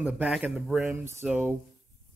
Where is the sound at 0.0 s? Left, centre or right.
Centre.